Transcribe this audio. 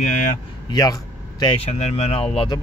Yağ dəyişənlər məni aldadıblar.